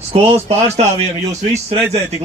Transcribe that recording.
Skolas pārstāvjiem jūs visus redzēt tik.